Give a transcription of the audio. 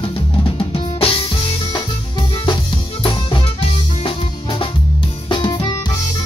(no speech)